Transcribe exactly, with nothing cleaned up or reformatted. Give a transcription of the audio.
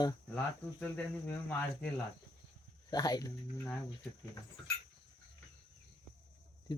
लात उचलते आणि मारते लात. नाही बसत तिला.